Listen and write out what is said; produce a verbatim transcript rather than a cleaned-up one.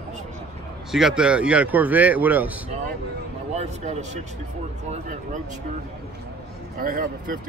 So you got the you got a Corvette. What else? No, my wife's got a sixty-four Corvette Roadster. I have a fifty.